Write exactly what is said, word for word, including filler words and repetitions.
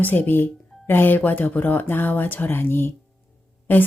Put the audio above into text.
요셉이 라헬과 더불어 나아와 절하니.